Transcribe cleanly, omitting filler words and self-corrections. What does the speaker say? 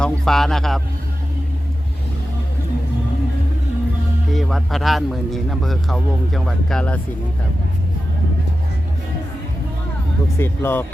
ท้องฟ้านะครับ ที่วัดพระธาตุหมื่นหินอำเภอเขาวงจังหวัดกาฬสินธุ์ครับ ลูกศิษย์รอ